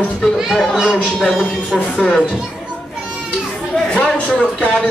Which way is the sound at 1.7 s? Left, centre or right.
Centre.